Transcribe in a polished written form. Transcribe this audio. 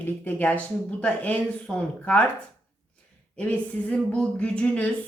Birlikte gel. Şimdi bu da en son kart. Evet, sizin bu gücünüz.